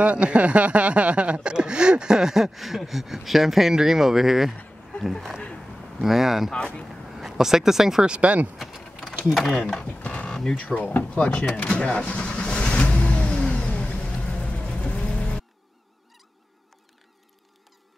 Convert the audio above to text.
Champagne dream over here. Man. Let's take this thing for a spin. Key in, neutral, clutch in, gas.